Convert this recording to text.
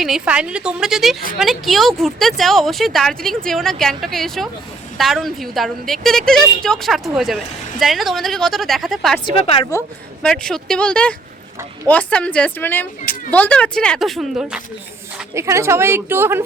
নেই। ফাইনালি তোমরা যদি মানে কেউ ঘুরতে চাও অবশ্যই দার্জিলিং যেও না, গ্যাংটকে এসো। দারুণ ভিউ, দারুণ, দেখতে দেখতে জাস্ট চোখ সার্থক হয়ে যাবে। জানি না তোমাদেরকে কতটা দেখাতে পারছি বা পারবো, বাট সত্যি বলতে অসাম জাস্ট, মানে বলতে পারছি না এত সুন্দর। এখানে সবাই একটু এখন।